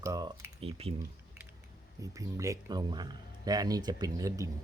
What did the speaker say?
ก็มีพิมพ์เล็กลงมา และอันนี้จะเป็นเนื้อดิน